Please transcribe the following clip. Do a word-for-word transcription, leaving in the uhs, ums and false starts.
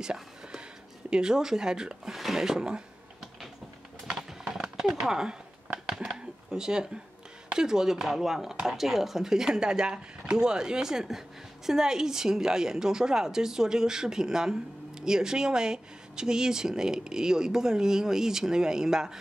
一下，也是都水彩纸，没什么。这块儿有些，这桌就比较乱了啊。这个很推荐大家，如果因为现现在疫情比较严重，说实话，我这次做这个视频呢，也是因为这个疫情的，有一部分是因为疫情的原因吧。